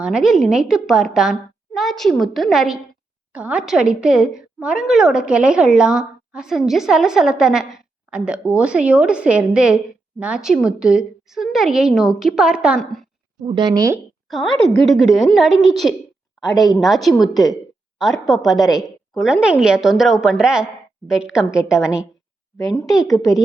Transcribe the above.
மனதில் நினைத்து பார்த்தான் நாச்சிமுத்து நரி. காற்றடித்து மரங்களோட கிளைகள்லாம் அசைஞ்சு சலசலத்தன. அந்த ஓசையோடு சேர்ந்து நாச்சிமுத்து சுந்தரியை நோக்கி பார்த்தான். உடனே காடு கிடுகிடுன்னு நடுங்கிச்சு. அடே நாச்சிமுத்து, அற்ப பதரே, குழந்தைங்களையா தொந்தரவு பண்ற? வெட்கம் கெட்டவனே! வெண்தேக்கு பெரிய.